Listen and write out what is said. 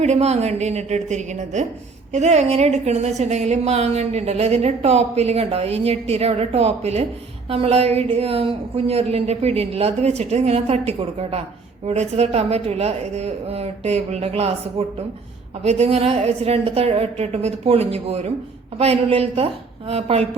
ഇവിടെ മാങ്ങണ്ടി ഇട്ടിട്ട് എടുത്തിരിക്കുന്നത്. ഇത് എങ്ങനെ എടുക്കണമെന്ന് വെച്ചിട്ടുണ്ടെങ്കിൽ മാങ്ങണ്ടി ഉണ്ടല്ലോ, ഇതിന്റെ ടോപ്പിൽ കണ്ടോ, ഈ ഞെട്ടിയുടെ അവിടെ ടോപ്പിൽ നമ്മളെ കുഞ്ഞുരലിന്റെ പിടി ഉണ്ടല്ലോ, അത് വെച്ചിട്ട് ഇങ്ങനെ തട്ടി കൊടുക്കുക കേട്ടോ. ഇവിടെ വെച്ച് തട്ടാൻ പറ്റൂല, ഇത് ടേബിളിന്റെ ഗ്ലാസ് പൊട്ടും. അപ്പോൾ ഇതിങ്ങനെ വെച്ച് രണ്ട് തട്ടിട്ടുമ്പോൾ ഇത് പൊളിഞ്ഞു പോരും. അപ്പോൾ അതിനുള്ളിലത്തെ പൾപ്പ്.